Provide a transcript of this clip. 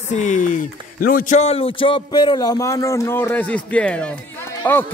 Sí, luchó, luchó, pero las manos no resistieron. Ok.